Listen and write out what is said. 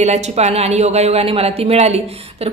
बेलाची पानं आणि योगायोगाने मला ती मिळाली. तर.